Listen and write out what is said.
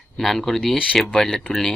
নান করে দিয়ে shape builder টুল নিয়ে।